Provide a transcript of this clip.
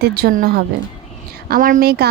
জন্য হবে। আমার মেয়ে।